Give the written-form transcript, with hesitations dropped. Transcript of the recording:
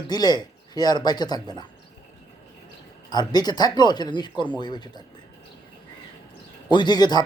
দিলে সে আর বেঁচে থাকবে না, আর বেঁচে থাকলেও সেটা নিষ্কর্ম হয়ে বেঁচে থাকবে। ওইদিকে।